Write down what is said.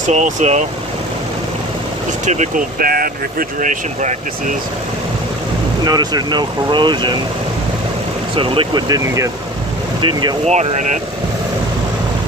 Also, just typical bad refrigeration practices. Notice there's no corrosion, so the liquid didn't get water in it.